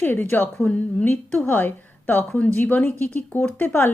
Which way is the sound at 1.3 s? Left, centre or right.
Left.